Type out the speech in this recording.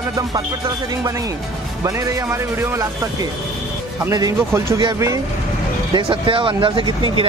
एकदम परफेक्ट तरह से रिंग बनेगी। बने रहिए हमारे वीडियो में लास्ट तक के। हमने रिंग को खोल चुके हैं, अभी देख सकते हैं आप अंदर से कितनी।